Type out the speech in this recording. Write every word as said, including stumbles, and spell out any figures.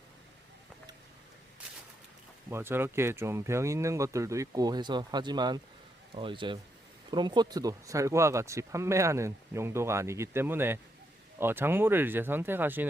뭐 저렇게 좀 병 있는 것들도 있고 해서 하지만 어 이제 프롬코트도 살구와 같이 판매하는 용도가 아니기 때문에 어 작물을 이제 선택하시는.